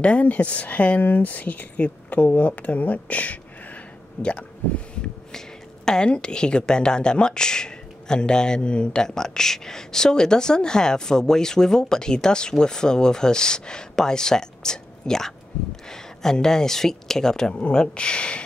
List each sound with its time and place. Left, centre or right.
0.0 s speech: left
5.9 s speech: centre